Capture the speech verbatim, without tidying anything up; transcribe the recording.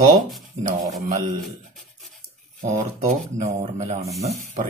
Orthonormal, orthonormal ആണെന്ന് പറയും.